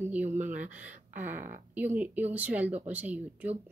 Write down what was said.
Yung sweldo ko sa YouTube.